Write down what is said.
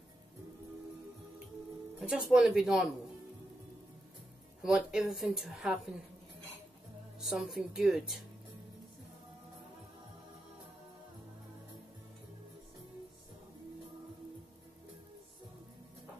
I just want to be normal. I want everything to happen, something good.